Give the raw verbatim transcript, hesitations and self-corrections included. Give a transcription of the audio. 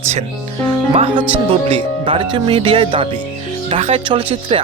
মা হচ্ছেন বুবলি, ভারতীয় মিডিয়ায় দাবি। ঢাকায় চলচ্চিত্রে।